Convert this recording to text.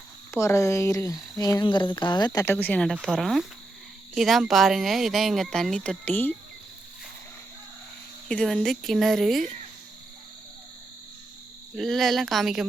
போகிறது வேணுங்கிறதுக்காக தட்டைக்குச்சியை நட போகிறோம். இதான் பாருங்கள், இதான் எங்கள் தண்ணி தொட்டி. இது வந்து கிணறு. உள்ளெல்லாம் காமிக்க.